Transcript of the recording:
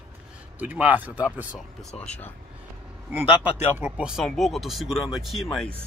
Tô de máscara, tá, pessoal? O pessoal achar. Não dá pra ter uma proporção boa, que eu tô segurando aqui, mas.